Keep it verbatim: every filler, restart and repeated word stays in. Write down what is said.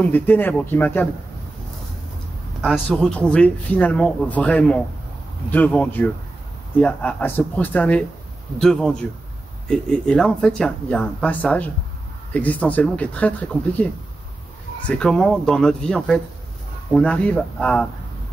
Des ténèbres qui m'accablent, à se retrouver finalement vraiment devant Dieu et à, à, à se prosterner devant Dieu. Et, et, et là, en fait, il y a, y a un passage existentiellement qui est très très compliqué. C'est comment, dans notre vie, en fait, on arrive à,